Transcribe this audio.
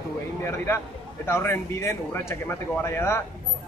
Egin behar dira, eta horren biden urratsak emateko garaia da.